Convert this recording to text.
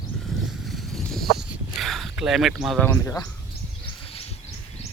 Climate మజా ఉంది కదా.